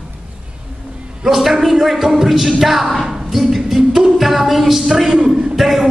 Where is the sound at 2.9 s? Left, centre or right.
Centre.